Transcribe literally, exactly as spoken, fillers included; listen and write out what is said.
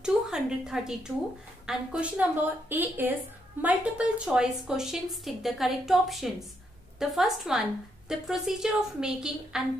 two hundred thirty-two, and question number A is multiple choice questions. Tick the correct options. The first one, the procedure of making and